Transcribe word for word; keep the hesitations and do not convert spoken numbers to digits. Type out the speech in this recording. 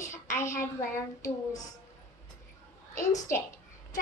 I had one of those instead.